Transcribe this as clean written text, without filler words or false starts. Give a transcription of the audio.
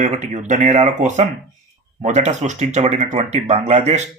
1 యుద్ధ నేరాల కోసం మొదట సృష్టించబడినటువంటి బంగ్లాదేశ్.